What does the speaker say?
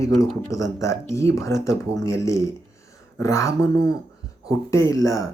ಹುಟ್ಟಿದಂಥ ಈ ಭರತ ಭೂಮಿಯಲ್ಲಿ ರಾಮನು ಹುಟ್ಟೇ ಇಲ್ಲ.